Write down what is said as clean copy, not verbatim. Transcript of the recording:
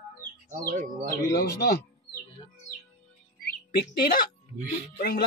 Ilaws na. Pikti na. Parang.